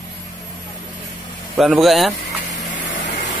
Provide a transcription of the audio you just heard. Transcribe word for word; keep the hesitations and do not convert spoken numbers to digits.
Pelan buka ya.